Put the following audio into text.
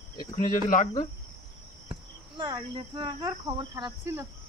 এক্ষুনি যদি লাগবে? লাগলে তো আমার খবর খারাপ ছিল।